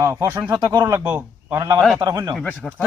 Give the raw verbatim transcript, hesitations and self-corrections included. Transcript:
প্রশংসা তো করো লাগবো, কারণ আমার কথাটা শুনো। তুই বেশি করছ।